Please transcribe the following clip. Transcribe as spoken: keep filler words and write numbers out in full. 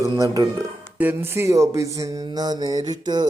ഉയർന്നിട്ടുണ്ട്. ഏജൻസി ഓഫീസിൽ നിന്ന് നേരിട്ട്.